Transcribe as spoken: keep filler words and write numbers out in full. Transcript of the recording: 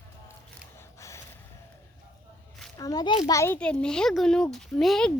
আমাদের বাড়িতে মেহগুনু মেঘ।